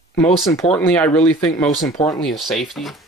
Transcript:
Most importantly, I really think most importantly is safety.